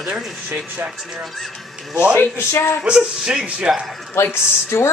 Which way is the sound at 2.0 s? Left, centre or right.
Left.